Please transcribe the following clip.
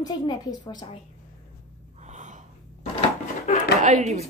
I'm taking that PS4, sorry. I didn't even.